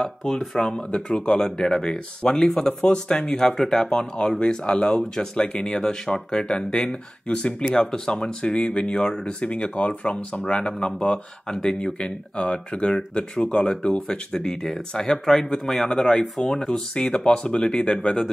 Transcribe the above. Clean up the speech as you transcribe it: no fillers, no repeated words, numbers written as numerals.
pulled from the Truecaller database. Only for the first time you have to tap on always allow, just like any other shortcut, and then you simply have to summon Siri when you are receiving a call from some random number, and then you can trigger the Truecaller to fetch the details. I have tried with my another iPhone to see the possibility that whether the